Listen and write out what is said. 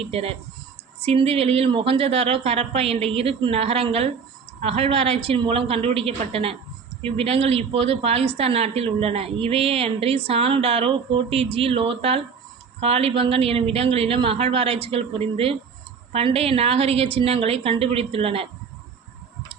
வெளியிட்டனர். சிந்து வெளியில் மொகஞ்சதாரோ, கரப்பா என்ற இரு நகரங்கள் அகழ்வாராய்ச்சியின் மூலம் கண்டுபிடிக்கப்பட்டன. இவ்விடங்கள் இப்போது பாகிஸ்தான் நாட்டில் உள்ளன. இவையேயன்றி சானுடாரோ, கோட்டிஜி, லோத்தால், காலிபங்கன் எனும் இடங்களிலும் அகழ்வாராய்ச்சிகள் புரிந்து பண்டைய நாகரிகச் சின்னங்களைக் கண்டுபிடித்துள்ளனர்.